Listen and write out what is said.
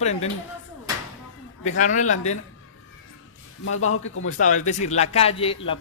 Prenden, dejaron el andén más bajo que como estaba, es decir, la calle, la